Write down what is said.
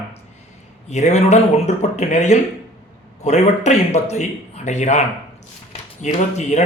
இறைவனுடன் ஒன்றுபட்ட நிலையில் குறைவற்ற இன்பத்தை அடைகிறான். 22.